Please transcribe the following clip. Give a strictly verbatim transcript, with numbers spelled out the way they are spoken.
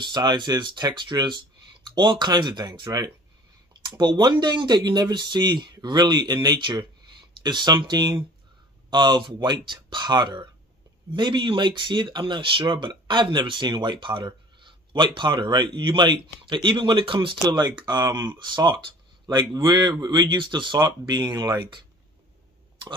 Sizes, textures, all kinds of things, right? But one thing that you never see really in nature is something of white powder. Maybe you might see it, I'm not sure, but I've never seen white powder. White powder, right? You might, even when it comes to like um salt, like we're we're used to salt being like